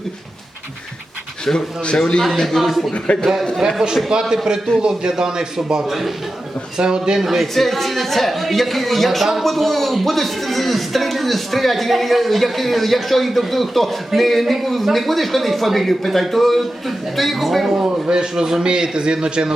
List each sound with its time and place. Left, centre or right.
1.5 s a man's voice: left
2.6 s speech: centre
2.9 s speech: left
3.8 s a man's voice: centre
5.9 s speech: centre
6.7 s a man's voice: centre
7.5 s speech: centre
17.7 s a man's voice: right